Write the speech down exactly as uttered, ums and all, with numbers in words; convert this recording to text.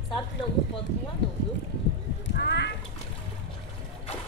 Sabe que não, não pode pular não, viu?